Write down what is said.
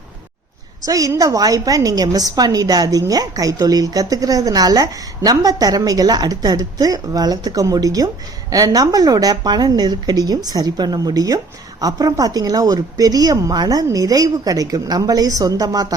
So இந்த வாய்ப்பை நீங்கள் மிஸ் பண்ணிடாதீங்க. கைத்தொழில் கற்றுக்கிறதுனால நம்ம திறமைகளை அடுத்தடுத்து வளர்த்துக்க முடியும். நம்மளோட பண நெருக்கடியும் சரி பண்ண முடியும். அப்புறம் பார்த்தீங்கன்னா ஒரு பெரிய மன நிறைவு கிடைக்கும். நம்மளே சொந்தமாக.